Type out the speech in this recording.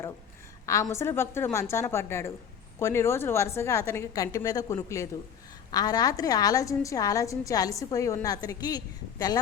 ఆ ముసలి భక్తుడు మంచాన పడ్డాడు. కొన్ని రోజులు వరుసగా అతనికి కంటి మీద కునుకులేదు. ఆ రాత్రి ఆలోచించి ఆలోచించి అలసిపోయి ఉన్న అతనికి.